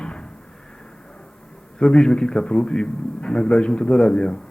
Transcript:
Zrobiliśmy kilka prób i nagraliśmy to do radia.